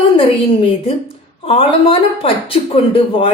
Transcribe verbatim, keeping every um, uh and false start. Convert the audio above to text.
நிறையின் மீது ஆழமான பச்சு கொண்டு.